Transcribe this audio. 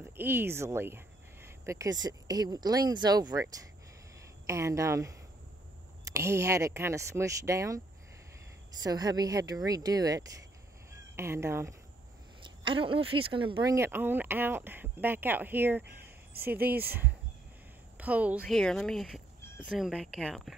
Easily, because he leans over it, and he had it kind of smushed down, so hubby had to redo it. And I don't know if he's going to bring it on out, back out here. See these poles here? Let me zoom back out.